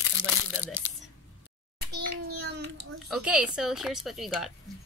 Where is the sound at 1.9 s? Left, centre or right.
Right.